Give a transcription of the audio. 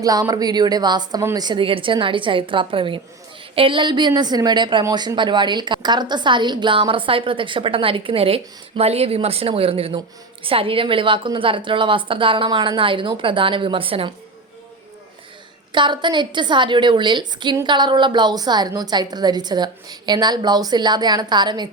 Glamour വീഡിയോയുടെ വാസ്തവം വിശദീകരിച്ച് നടി ചൈത്ര പ്രവീൺ. LLB എന്ന സിനിമയുടെ പ്രമോഷൻ പരിപാടിയിൽ കറുത്ത സാരിയിൽ ഗ്ലാമറസായി പ്രത്യക്ഷപ്പെട്ട നടിക്ക് നേരെ വലിയ വിമർശനമുയർന്നിരുന്നു. ശരീരം വെളിവാക്കുന്ന തരത്തിലുള്ള വസ്ത്രധാരണമാണെന്നായിരുന്നു പ്രധാന വിമർശനം. കറുത്ത നെറ്റ് സാരിയുടെ ഉള്ളിൽ സ്കിൻ കളറുള്ള ബ്ലൗസ് ആയിരുന്നു ചൈത്ര ധരിച്ചത്. എന്നാൽ ബ്ലൗസ് ഇല്ലാതെയാണ് താരം.